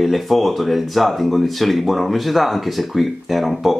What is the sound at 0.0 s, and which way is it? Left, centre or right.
Speech, centre.